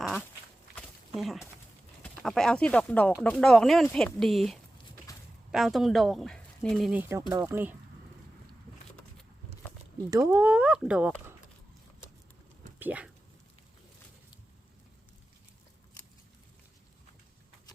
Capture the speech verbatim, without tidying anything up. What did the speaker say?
นี่ค่ะ เอาไปเอาที่ดอกดอกดอกดอกนี่มันเผ็ดดี ไปเอาตรงดอก นี่นี่นี่ดอกดอกนี่ ดอกดอก เพีย